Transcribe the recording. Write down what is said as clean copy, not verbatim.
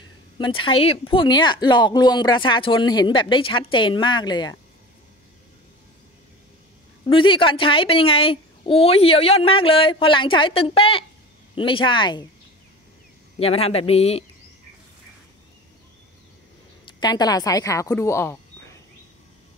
มันใช้พวกนี้หลอกลวงประชาชนเห็นแบบได้ชัดเจนมากเลยอะ ดูสิก่อนใช้เป็นยังไงอู้เหี่ยวย่นมากเลย พอหลังใช้ตึงเป๊ะ ไม่ใช่ อย่ามาทำแบบนี้ การตลาดสายขาวเขาดูออก